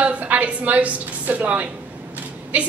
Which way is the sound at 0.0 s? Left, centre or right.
Right.